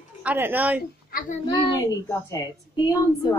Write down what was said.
I don't know. I don't know. You nearly got it. The answer